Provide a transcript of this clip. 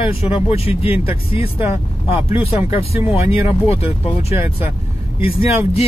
Что рабочий день таксиста, плюсом ко всему они работают, получается, из дня в день.